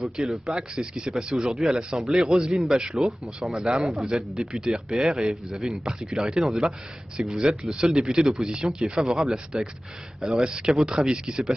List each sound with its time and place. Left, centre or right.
0.0 s speech: centre